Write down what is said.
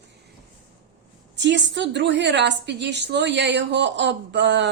Тісто другий раз підійшло, я його.